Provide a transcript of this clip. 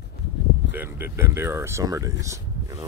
than there are summer days, you know.